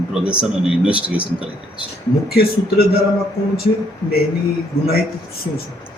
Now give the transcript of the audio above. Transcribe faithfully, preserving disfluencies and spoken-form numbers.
Interrogation અને investigation કરી રહ્યા છે. મુખ્ય સૂત્રધારામાં કોણ છે ને એની ગુનાહિત શું છે?